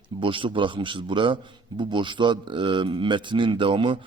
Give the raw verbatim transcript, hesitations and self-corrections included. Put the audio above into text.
Boşluk bırakmışız buraya. Bu boşluğa e, metnin devamı.